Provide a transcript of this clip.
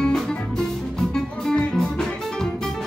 (no speech)